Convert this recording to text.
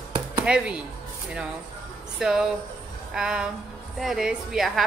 Heavy, you know. So that is, we are happy.